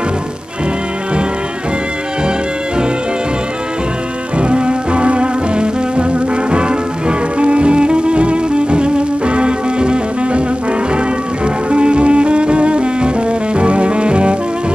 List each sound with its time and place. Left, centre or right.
4.4 s music: right
11.7 s music: right